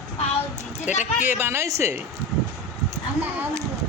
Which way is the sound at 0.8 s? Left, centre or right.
Right.